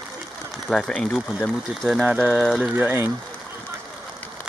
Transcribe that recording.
Het blijft er één doelpunt, dan moet het naar de Olivia 1.